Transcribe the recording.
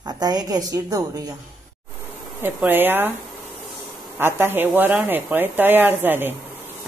आतां हे गॅशीर दवरुया. हे पळया, आतां हे वरण हे पळय तयार जालें.